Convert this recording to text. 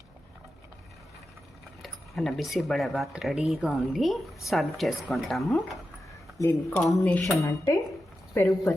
మన బిసిబేళేబాత్ రెడీగా ఉంది. సర్వ్ చేసుకుంటాము. దీని కాంబినేషన్ అంటే పెరుగు.